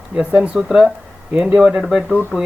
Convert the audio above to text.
SN ಸೂತ್ರ n divided by 2, 2.